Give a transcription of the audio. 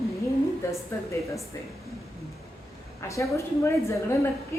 नेहमी दस्तक देत असते. अशा गोष्टींमुळे जगणं नक्की.